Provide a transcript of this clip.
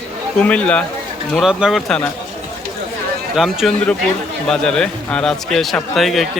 কুমিল্লা মুরাদনগর থানা রামচন্দ্রপুর বাজারে। আর আজকে সাপ্তাহিক একটি